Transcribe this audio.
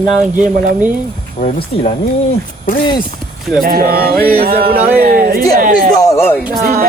Menang game malam ni. Weh, mestilah ni. Riz. Sila. Weh, siap guna weh. Riz, bro.